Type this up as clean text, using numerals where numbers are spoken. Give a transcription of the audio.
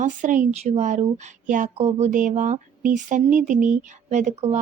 ఆశ్రయించువారు, యాకోబు దేవా, నీ సన్నిధిని వెదుకువారు.